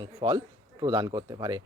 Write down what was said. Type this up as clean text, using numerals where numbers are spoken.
ফল প্রদান করতে পারে।